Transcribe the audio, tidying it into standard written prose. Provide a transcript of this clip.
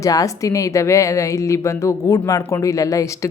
ಜಾಸ್ತಿನೇ ಇದ್ದಾವೆ. ಇಲ್ಲಿ ಬಂದು ಗೂಡು ಮಾಡಿಕೊಂಡು ಇಲ್ಲೆಲ್ಲ ಎಷ್ಟು.